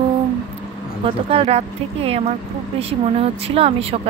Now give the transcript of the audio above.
গতকাল রাত থেকে আমার খুব বেশি মনে হচ্ছিল আমি সকাল।